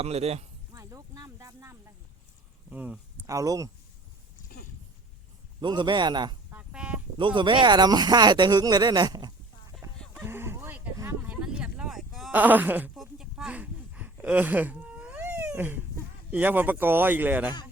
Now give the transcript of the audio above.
ำเลยเด้ หอยลูกน้ำดำน้ำได้ เอาลง ลงเถอะแม่น่ะ ปากแปร ลงเถอะแม่นะมาแต่หึงเลยได้น่ะ โอ้ยกระทำให้มันเรียบร้อยก่อนผมจะพัก เอออีหยังมาประกออีกเลยนะ